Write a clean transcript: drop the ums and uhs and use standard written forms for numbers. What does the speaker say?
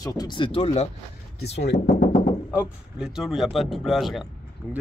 Sur toutes ces tôles là, qui sont les tôles où il n'y a pas de doublage, rien. Donc